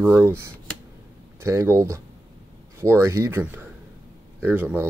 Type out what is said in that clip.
Rose Tangled Florahedron. There's a mouth.